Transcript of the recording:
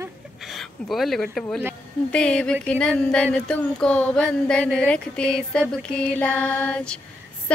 ବୋଲେ, ଗୋଟେ ବୋଲେ। देवकी नंदन तुमको वंदन, रखते सबकी लाज।